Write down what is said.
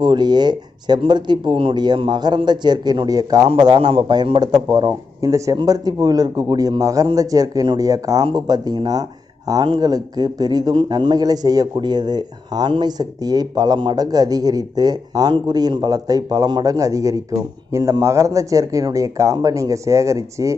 பூவிலேயே செம்பருத்தி பூவினுடைய மகரந்த சேர்க்கையினுடைய காம்பை தான் நம்ம பயன்படுத்த போகிறோம். இந்த செம்பருத்தி பூவில் இருக்கக்கூடிய மகரந்த சேர்க்கையினுடைய காம்பு பார்த்திங்கன்னா ஆண்களுக்கு பெரிதும் நன்மைகளை செய்யக்கூடியது. ஆண்மை சக்தியை பல மடங்கு அதிகரித்து ஆண்குறியின் பலத்தை பல மடங்கு அதிகரிக்கும். இந்த மகரந்த சேர்க்கையினுடைய காம்பை நீங்கள் சேகரித்து